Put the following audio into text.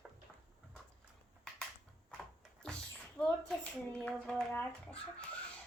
İş zor kesiliyor böyle arkadaşlar.